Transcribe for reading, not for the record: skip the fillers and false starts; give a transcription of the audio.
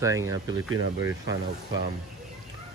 Saying Filipino are very fan of.